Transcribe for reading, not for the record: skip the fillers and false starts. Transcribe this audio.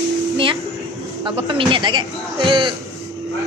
Ni ya. Berapa minit lagi?